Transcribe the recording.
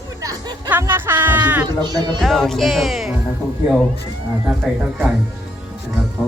ถ้ำนาคา ยินดีต้อนรับนะครับพี่น้อง โอเค นะครับนักท่องเที่ยวทางไกลทางไกล นะครับเขา